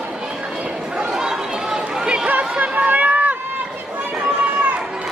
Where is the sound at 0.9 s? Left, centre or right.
Centre.